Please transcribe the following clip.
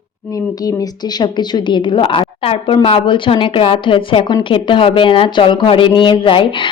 নিমকি মিষ্টি সব কিছু দিয়ে দিল। আর তারপর মা বলছে অনেক রাত হয়েছে, এখন খেতে হবে না, চল ঘরে নিয়ে যাই।